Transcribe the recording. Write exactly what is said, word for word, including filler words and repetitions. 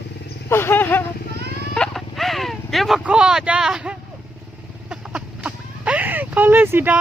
เก็บปลาคอจ้า เขาเลยสีดา